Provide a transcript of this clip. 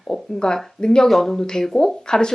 뭔가 능력이 어느 정도 되고 가르쳐.